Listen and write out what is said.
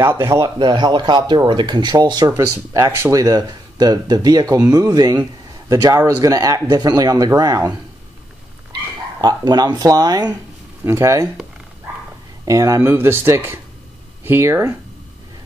Without the helicopter or the control surface, actually the vehicle moving, the gyro is going to act differently on the ground. When I'm flying, okay, and I move the stick here,